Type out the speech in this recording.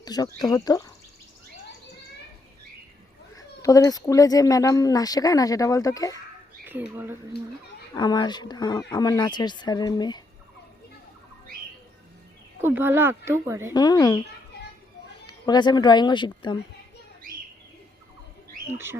শক্ত হতো। তোদের স্কুলে যে ম্যাডাম নাচ শেখায় না, সেটা বলতো কে? কি বলো তুমি? আমার সেটা আমার নাচের স্যারের মেয়ে। খুব ভালো আঁকতেও পারে। হুম, ওর কাছে আমি ড্রয়িংও শিখতাম। আচ্ছা।